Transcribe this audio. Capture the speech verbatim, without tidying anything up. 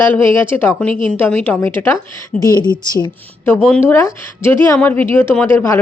লাল হয়ে গেছে, তখনই কিন্তু আমি টমেটোটা দিয়ে দিচ্ছি। তো বন্ধুরা, যদি আমার ভিডিও তোমাদের ভালো